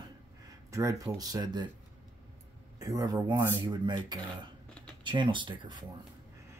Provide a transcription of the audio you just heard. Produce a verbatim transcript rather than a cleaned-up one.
Dreadpool said that whoever won, he would make a channel sticker for him.